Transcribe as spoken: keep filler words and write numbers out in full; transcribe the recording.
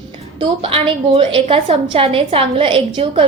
तूप आणि गूळ एका चमच्याने चांगलं एकजीव करून.